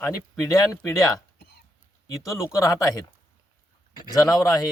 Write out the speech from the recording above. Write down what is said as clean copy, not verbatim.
आणि पिढ्यानपिढ्या इथं लोक राहत आहेत, जनावरं आहेत.